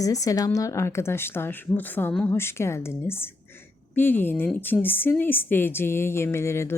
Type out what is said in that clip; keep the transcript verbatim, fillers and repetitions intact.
Size selamlar arkadaşlar. Mutfağıma hoş geldiniz. Bir yiyenin ikincisini isteyeceği yemelere.